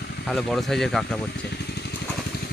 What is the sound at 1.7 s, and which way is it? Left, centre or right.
Vehicle, left.